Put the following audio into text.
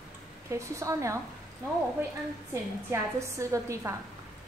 OK，switch on 了，然后我会按减加这四个地方。